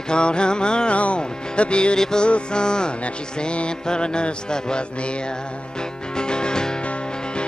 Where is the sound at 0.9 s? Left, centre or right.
Left.